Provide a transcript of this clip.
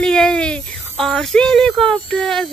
है RC helicopter.